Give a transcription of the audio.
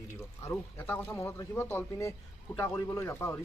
দিব। আৰু এটা কথা মনত ৰাখিব, তলপিনে ফুটা কৰিবলৈ নাপাহৰিব।